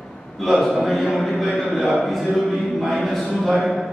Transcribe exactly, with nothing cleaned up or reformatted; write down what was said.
Plus અને અહીંયા multiply કરી, R P zero B minus શું થાય?